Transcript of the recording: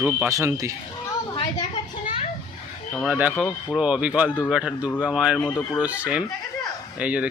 রূপ বাসন্তী। তোমরা দেখো পুরো অবিকল দুর্গা মায়ের মতো পুরো সেম। এই যে।